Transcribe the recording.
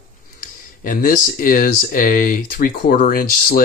And this is a 3/4 inch slit.